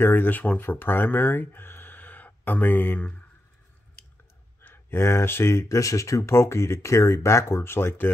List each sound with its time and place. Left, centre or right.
0.0 s speech: left
0.3 s speech: left
0.7 s speech: left
4.8 s speech: left